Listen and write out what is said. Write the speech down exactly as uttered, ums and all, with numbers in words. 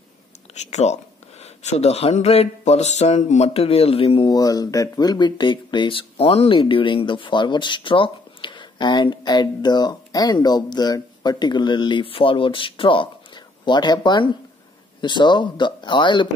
Stroke. So the hundred percent material removal that will be take place only during the forward stroke, and at the end of the particularly forward stroke, what happened? So the oil